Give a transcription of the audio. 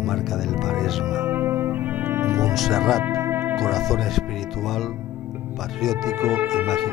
Comarca del Maresme. Montserrat, corazón espiritual, patriótico y mágico.